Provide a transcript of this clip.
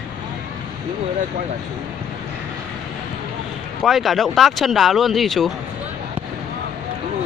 Những người ở đây quay cả chú. Quay cả động tác chân đá luôn gì chú?